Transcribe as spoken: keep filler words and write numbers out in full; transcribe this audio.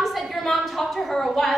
Said your mom talked to her a while.